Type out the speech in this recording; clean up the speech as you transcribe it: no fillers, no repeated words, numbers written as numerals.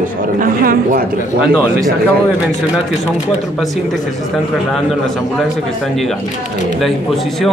Ahora Ajá. Cuatro. Ah, no, les acabo de mencionar que son 4 pacientes que se están trasladando en las ambulancias que están llegando. La disposición.